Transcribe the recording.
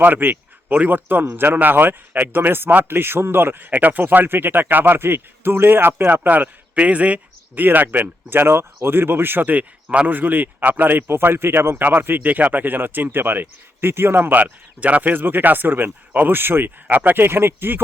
Pick পরিবর্তন যেন না হয়, একদম স্মার্টলি সুন্দর একটা প্রোফাইল পিক, একটা কাভার পিক তুলে আপনি আপনার পেজে দিয়ে রাখবেন, যেন অদূর ভবিষ্যতে মানুষগুলি আপনার এই প্রোফাইল পিক এবং কাভার পিক দেখে আপনাকে যেন চিনতে পারে। তৃতীয় নাম্বার, যারা ফেসবুকে কাজ করবেন অবশ্যই আপনাকে এখানে কি